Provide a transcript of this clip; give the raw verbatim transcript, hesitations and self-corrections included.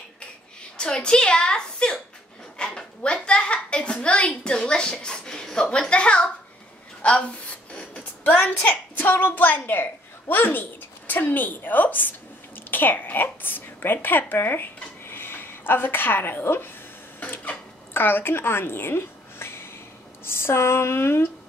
Tortilla soup. And with the it's really delicious. But with the help of Blendtec Total Blender, we'll need tomatoes, carrots, red pepper, avocado, garlic and onion, some